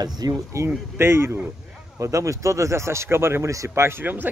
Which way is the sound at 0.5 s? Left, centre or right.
Right.